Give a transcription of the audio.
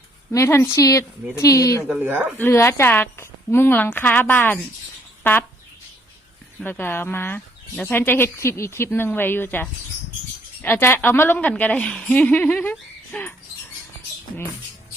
เมทัลชีท มีทั้ง ที่ ชีสนั่นก็เหลือ เหลือจากมุงหลังคาบ้าน ตัด แล้วก็เอามา เดี๋ยวแพนจะเฮ็ดคลิปอีกคลิปหนึ่งไว้อยู่จ้ะอาจจะเอามาร่วมกันก็ได้ นี่